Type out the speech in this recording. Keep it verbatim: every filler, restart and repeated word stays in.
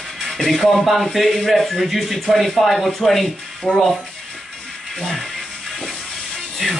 If you can't bang thirty reps, reduce to twenty-five or twenty, we're off. One, two.